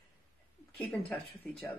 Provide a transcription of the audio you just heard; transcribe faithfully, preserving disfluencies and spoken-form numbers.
Keep in touch with each other.